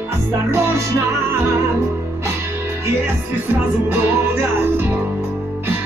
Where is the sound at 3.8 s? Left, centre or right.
Right.